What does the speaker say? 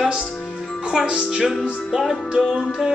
Just questions that don't